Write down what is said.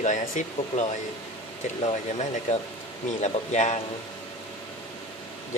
450 600 700 ใช่ไหมแล้วก็มีระบบยาง